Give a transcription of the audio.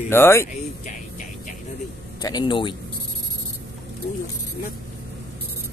Đấy. Chạy lên nùi. Ui, mất.